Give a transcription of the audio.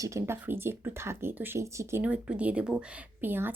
চিকেনটা ফ্রিজে একটু থাকে, তো সেই চিকেনেও একটু দিয়ে দেবো পেঁয়াজ।